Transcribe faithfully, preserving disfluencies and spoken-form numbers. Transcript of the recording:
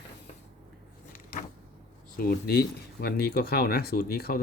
สูตรนี้วันนี้ก็เข้านะ สูตรนี้เข้า